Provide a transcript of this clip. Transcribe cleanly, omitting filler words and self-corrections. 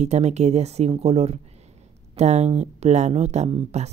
Me quede así un color tan plano, tan